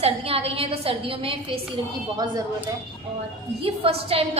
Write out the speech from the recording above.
सर्दियाँ आ गई हैं तो सर्दियों में फेस सीरम की बहुत ज़रूरत है और ये फर्स्ट टाइम।